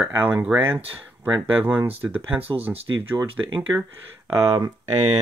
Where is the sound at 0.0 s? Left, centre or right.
Right.